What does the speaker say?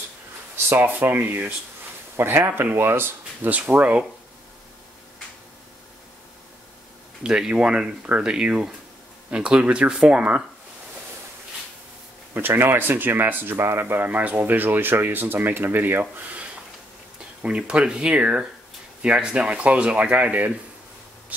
Soft foam you used. What happened was this rope that you wanted, or that you include with your former, which I know I sent you a message about it, but I might as well visually show you since I'm making a video. When you put it here, if you accidentally close it like I did,